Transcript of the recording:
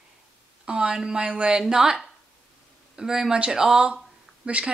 On my lid, not very much at all. Just kind